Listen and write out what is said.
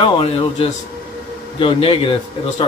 Going, it'll just go negative. It'll start.